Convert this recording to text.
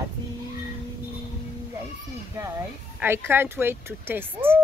I see, guys. I can't wait to taste.